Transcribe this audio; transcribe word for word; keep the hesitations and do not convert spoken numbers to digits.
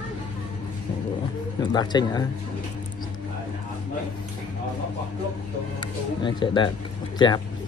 ខ្ញុំដោះចេញអើចេះដាក់ចាប់។